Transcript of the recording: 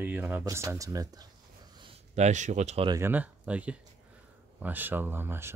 21 santimetr. Dashi qo'chqor ekan, aka. Mashalloh, mashalloh.